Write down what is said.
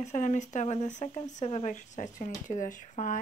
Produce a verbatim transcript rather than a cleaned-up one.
So let me start with the second set of exercise twenty-two dash five.